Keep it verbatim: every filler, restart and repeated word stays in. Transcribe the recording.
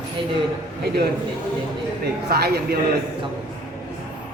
ให้เดิน ให้เดิน เดินเดิน นี่ซ้ายอย่างเดียวเลย ครับผม